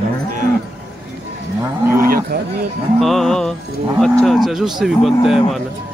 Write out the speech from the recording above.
Urea खाद नहीं होती? हाँ, अच्छा, उससे भी बनता है वाना।